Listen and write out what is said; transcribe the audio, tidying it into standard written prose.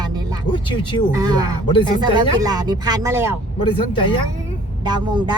นี่ล่ะ โอ้ย ชิวๆ อีหล่าบ่ได้สนใจหยัง แต่สำหรับอีหล่านี่ผ่านมาแล้ว บ่ได้สนใจหยัง ดราม่งดร